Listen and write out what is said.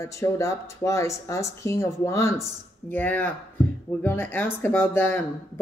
That showed up twice as King of Wands. Yeah, we're going to ask about them.